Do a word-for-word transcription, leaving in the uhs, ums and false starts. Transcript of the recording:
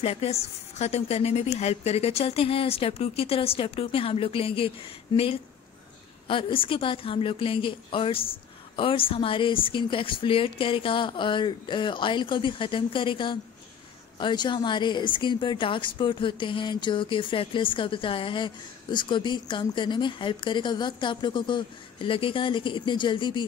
फ्लैकल्स ख़त्म करने में भी हेल्प करेगा। चलते हैं स्टेप टू की तरफ। स्टेप टू में हम लोग लेंगे मिल्क और उसके बाद हम लोग लेंगे ओट्स। ओट्स हमारे स्किन को एक्सफोलिएट करेगा और ऑयल को भी ख़त्म करेगा और जो हमारे स्किन पर डार्क स्पॉट होते हैं, जो कि फ्रैकल्स का बताया है, उसको भी कम करने में हेल्प करेगा। वक्त आप लोगों को लगेगा, लेकिन इतने जल्दी भी।